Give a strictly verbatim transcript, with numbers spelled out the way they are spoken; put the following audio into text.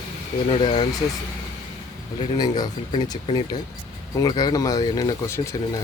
இதனோட answers already நான் இங்கே ஃபில் பண்ணி செக் பண்ணிட்டேன். உங்களுக்காக நம்ம என்னென்ன கொஸ்டின்ஸ், என்னென்ன.